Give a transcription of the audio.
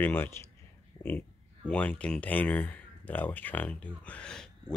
Pretty much one container that I was trying to do.